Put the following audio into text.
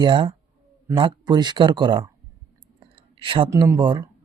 নাক পরিষ্কার করা। 7 নম্বর।